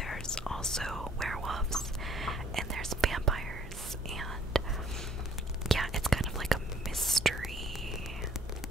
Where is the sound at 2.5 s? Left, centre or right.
Right.